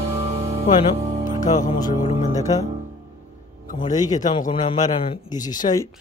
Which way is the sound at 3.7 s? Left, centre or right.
Left.